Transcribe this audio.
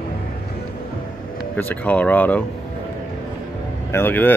Here's a Colorado. And look at